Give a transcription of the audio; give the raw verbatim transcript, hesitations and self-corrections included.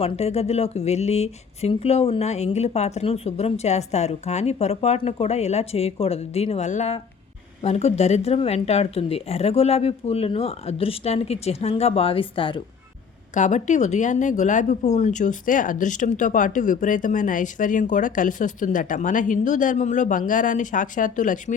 వంటగదిలోకి వెళ్ళి సింక్లో ఉన్న ఎంగిలి పాత్రలను శుభ్రం చేస్తారు. కానీ పొరపాటున కూడా ఇలా చేయకూడదు. దీనివల్ల మనకు దరిద్రం వెంటాడుతుంది. ఎర్ర గులాబీ పూలను అదృష్టానికి చిహ్నంగా భావిస్తారు. కాబట్టి ఉదయాన్నే గులాబీ పువ్వులను చూస్తే అదృష్టంతో పాటు విపరీతమైన ఐశ్వర్యం కూడా కలిసొస్తుందట. మన హిందూ ధర్మంలో బంగారాన్ని సాక్షాత్తు లక్ష్మీ.